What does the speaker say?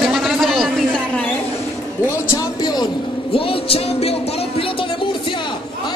Ya le preparan la pizarra, ¿eh? World Champion para un piloto de Murcia.